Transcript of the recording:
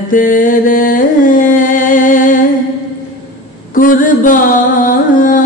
तेरे कुर्बान।